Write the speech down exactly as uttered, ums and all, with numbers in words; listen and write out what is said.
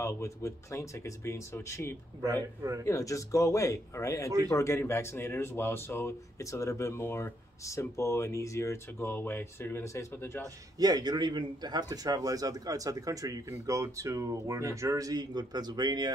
With, with plane tickets being so cheap, right? Right, right. You know, just go away, all right? And Or people are getting vaccinated as well, so it's a little bit more simple and easier to go away. So you're gonna say something, Josh? Yeah, you don't even have to travel outside the, outside the country. You can go to, we're in Yeah. New Jersey, you can go to Pennsylvania.